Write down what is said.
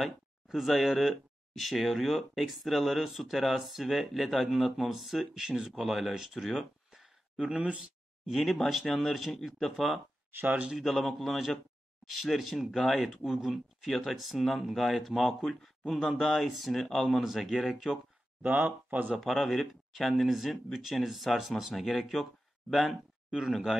Hız ayarı işe yarıyor. Ekstraları su terazisi ve led aydınlatması işinizi kolaylaştırıyor. Ürünümüz yeni başlayanlar için, ilk defa şarjlı vidalama kullanacak kişiler için gayet uygun. Fiyat açısından gayet makul. Bundan daha iyisini almanıza gerek yok. Daha fazla para verip kendinizin bütçenizi sarsmasına gerek yok. Ben ürünü gayet